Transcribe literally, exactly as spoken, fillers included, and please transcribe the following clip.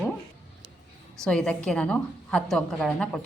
So ಇದಕ್ಕೆ ನಾನು ಹತ್ತು ಅಂಕಗಳನ್ನು ಕೊಡ್ತೀನಿ.